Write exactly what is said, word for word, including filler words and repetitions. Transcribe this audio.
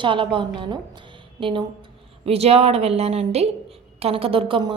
చాలా బాగున్నాను. నేను విజయవాడ వెళ్ళానండి. కనకదుర్గమ్మ.